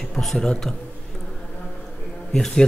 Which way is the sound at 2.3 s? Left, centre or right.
Centre.